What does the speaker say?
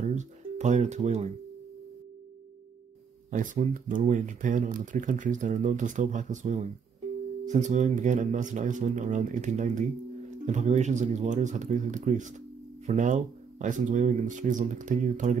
Prior to whaling. Iceland, Norway, and Japan are the three countries that are known to still practice whaling. Since whaling began en masse in Iceland around 1890, the populations in these waters have greatly decreased. For now, Iceland's whaling industry is known to continue targeting.